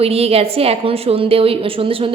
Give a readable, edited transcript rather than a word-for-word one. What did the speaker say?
পেরিয়ে গেছে, এখন সন্ধে, ওই সন্ধে সন্ধে।